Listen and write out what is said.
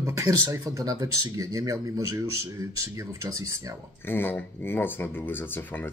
Bo pierwszy iPhone to nawet 3G nie miał, mimo że już 3G wówczas istniało. No, mocno były zacofane.